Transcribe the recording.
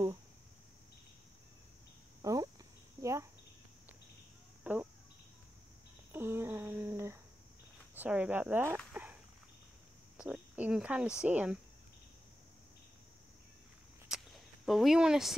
Oh, yeah. Oh. And sorry about that. So you can kind of see him. But we want to see.